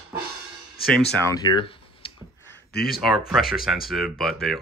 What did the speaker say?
Same sound here. These are pressure sensitive, but they